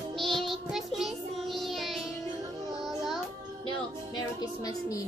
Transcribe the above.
Merry Christmas, Nina and Lolo. No, Merry Christmas, Nina.